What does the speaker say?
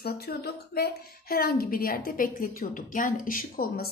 Islatıyorduk ve herhangi bir yerde bekletiyorduk. Yani ışık olması.